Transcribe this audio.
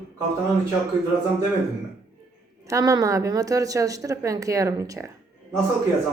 Kaptana nikah kıydıracağım demedin mi? Tamam abi, motoru çalıştırıp ben kıyarım nikahı. Nasıl kıyacağım?